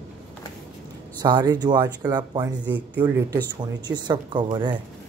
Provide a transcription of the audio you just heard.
सारे जो आजकल आप पॉइंट्स देखते हो लेटेस्ट होने चाहिए, सब कवर है।